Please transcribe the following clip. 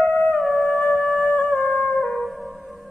(no speech)